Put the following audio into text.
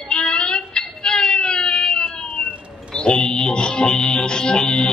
حمص حمص حمص.